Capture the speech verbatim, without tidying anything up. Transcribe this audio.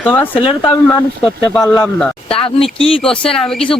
তোমার ছেলের তো আমি মানুষ করতে পারলাম না। তা আপনি কি করছেন আমি কিছু।